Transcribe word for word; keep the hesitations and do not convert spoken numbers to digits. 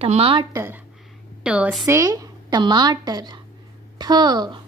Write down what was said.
टमाटर, ट से टमाटर। ठ।